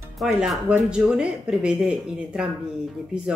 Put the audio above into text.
Poi la guarigione prevede in entrambi gli episodi.